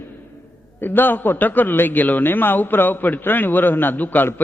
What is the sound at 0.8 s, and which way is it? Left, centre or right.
A man's voice, left.